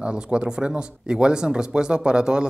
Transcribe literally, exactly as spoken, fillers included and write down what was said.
A los cuatro frenos. Iguales en respuesta para todas las